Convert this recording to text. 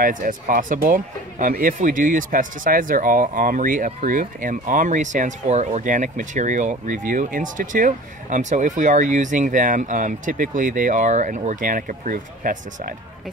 As possible. If we do use pesticides, they're all OMRI approved, and OMRI stands for Organic Material Review Institute. So if we are using them, typically they are an organic approved pesticide.